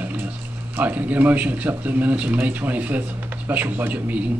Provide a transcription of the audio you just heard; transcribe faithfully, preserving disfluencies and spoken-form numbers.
Yes. All right, can I get a motion to accept the minutes of May twenty-fifth special budget meeting?